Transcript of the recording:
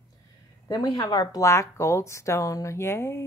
Then we have our black goldstone. Yay!